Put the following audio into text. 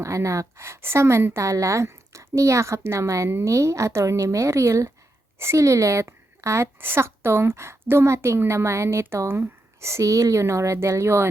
Anak. Samantala, niyakap naman ni Attorney Merrill si Lilet at saktong dumating naman itong si Leonora De Leon.